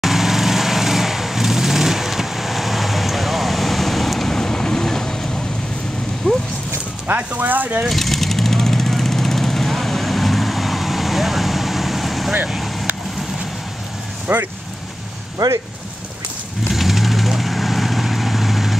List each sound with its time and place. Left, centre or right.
0.0 s vehicle: centre
6.2 s a sound: centre
7.1 s speech: right
7.9 s vehicle: centre
14.2 s speech: right
16.6 s vehicle: centre